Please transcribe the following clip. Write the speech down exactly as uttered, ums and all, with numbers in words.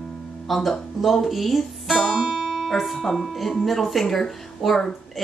On the low E, thumb, or thumb, middle finger, or